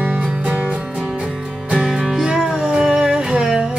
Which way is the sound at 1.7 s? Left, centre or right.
Centre.